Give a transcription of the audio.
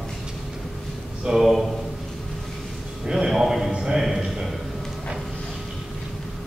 So really all we can say is that.